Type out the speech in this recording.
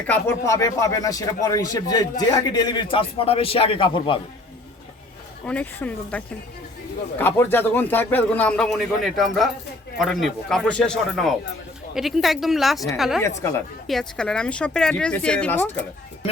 কাপড় পাবে পাবে না সেটা পরে হিসেব, যে যে আগে ডেলিভারি চার্জ পাঠাবে সে আগে কাপড় পাবে। অনেক সুন্দর দেখেন। কাপড় যতক্ষণ থাকবে ততক্ষণ আমরা মনে করেন এটা আমরা অর্ডার নিব, কাপড় শেষ অর্ডার নেওয়া। এটা কিন্তু একদম লাস্ট কালার, পেঁয়াজ কালার। পেঁয়াজ কালার। আমি শপের অ্যাড্রেস দিয়ে দিব। Last colour.